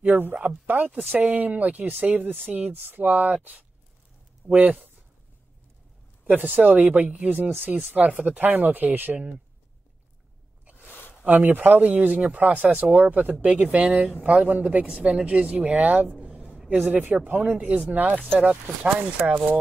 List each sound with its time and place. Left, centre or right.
0.2 s speech: right
4.5 s speech: right
6.2 s speech: right
10.9 s a sound: left
11.2 s speech: right
16.2 s a sound: right
16.6 s speech: right
17.9 s speech: right